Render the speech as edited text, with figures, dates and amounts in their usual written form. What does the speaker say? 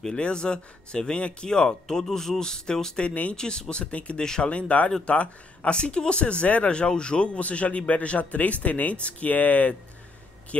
Beleza? Você vem aqui, ó, todos os teus tenentes você tem que deixar lendário, tá? Assim que você zera já o jogo, você já libera já três tenentes, que é